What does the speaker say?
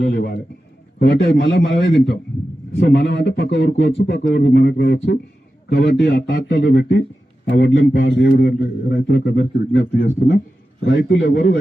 ఇవ్వాలి. కాబట్టి అవి మళ్ళీ మనమే తింటాం. సో మనం అంటే పక్క ఊరుకోవచ్చు, పక్క ఊరు మనకు రావచ్చు. కాబట్టి ఆ ట్రాక్టర్లు పెట్టి ఆ వడ్లను పాడు చేయకూడదని రైతులకు అందరికీ విజ్ఞప్తి చేస్తున్నా. రైతులు ఎవరు.